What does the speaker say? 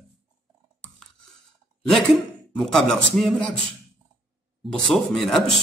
لكن مقابله رسمية ما لعبش بوصوف، ما يلعبش.